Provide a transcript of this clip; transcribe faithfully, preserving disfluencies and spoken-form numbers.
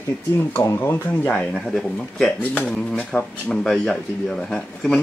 Packaging กล่องเขาค่อนข้างใหญ่นะฮะเดี๋ยวผมต้องแกะนิดนึงนะครับ มันใบใหญ่ทีเดียวเลยฮะคือมัน